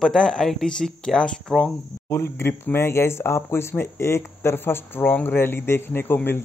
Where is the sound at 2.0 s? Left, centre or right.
Left.